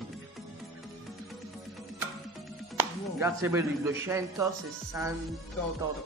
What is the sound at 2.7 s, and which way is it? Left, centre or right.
A man's voice, centre.